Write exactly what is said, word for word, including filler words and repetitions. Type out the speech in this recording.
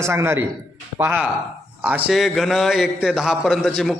सांगणारी. पहा, असे घन एक ते दहापर्यंतचे.